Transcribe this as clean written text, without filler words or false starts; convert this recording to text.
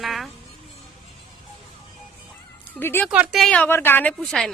না। ভিডিও করতে আই আবার গানে পুষায় না।